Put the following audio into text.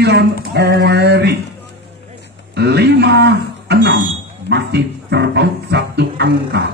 Hoeri 5-6 masih terpaut satu angka.